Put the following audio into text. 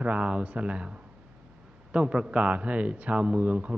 คราวซะแล้ว ต้องประกาศให้ชาวเมืองเขา